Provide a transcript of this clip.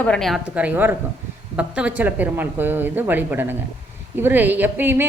பரணி ஆற்றுக்கரையோரம் இருக்கும் பக்தவச்சல பெருமாள் இது வழிபடணுங்க. இவர் எப்பயுமே.